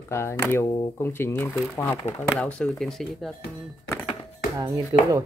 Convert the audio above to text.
Nhiều công trình nghiên cứu khoa học của các giáo sư tiến sĩ các nghiên cứu rồi.